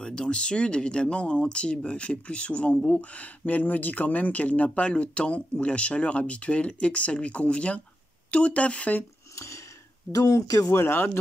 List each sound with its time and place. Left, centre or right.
0.0 s speech: centre
9.3 s a sound: left
10.7 s speech: left